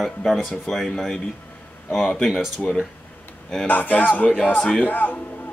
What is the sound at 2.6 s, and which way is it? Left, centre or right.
Speech, centre.